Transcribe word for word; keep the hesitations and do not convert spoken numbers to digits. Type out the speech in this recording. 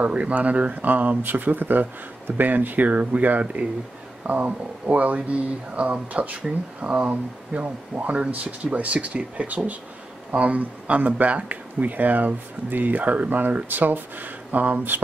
Heart rate monitor. Um, so if you look at the, the band here, we got a um, O L E D um, touchscreen, um, you know, one hundred sixty by sixty-eight pixels. Um, on the back, we have the heart rate monitor itself. Um,